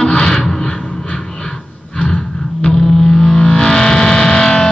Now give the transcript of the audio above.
(no speech)